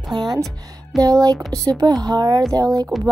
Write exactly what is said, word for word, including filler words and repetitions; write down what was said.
Plant. They're like super hard. They're like.